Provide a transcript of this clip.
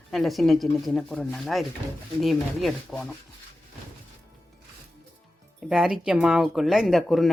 நல்ல சின்ன சின்ன சின்ன குருணலாக இருக்குது. இதே மாதிரி எடுக்கணும். இப்போ அரிச்ச மாவுக்குள்ளே இந்த குருணை.